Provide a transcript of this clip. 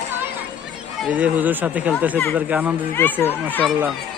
এই যে হুজুর সাথে খেলতেছে, তাদেরকে আনন্দ দিতেছে, মাশাআল্লাহ।